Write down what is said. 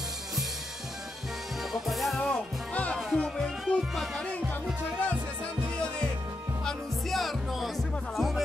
Acompañado a Juventud Pacarenca, muchas gracias, han debido de anunciarnos.